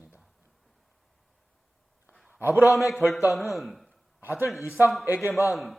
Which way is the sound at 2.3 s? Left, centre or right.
Right.